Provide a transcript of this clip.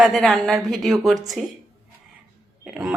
বাদে রান্নার ভিডিও করছি।